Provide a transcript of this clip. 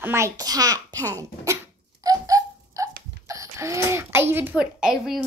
My cat pen. I even put every